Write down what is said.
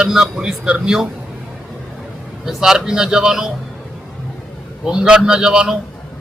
ના પોલીસ કર્મીઓ, એસઆરપીના જવાનો, હોમગાર્ડના જવાનો.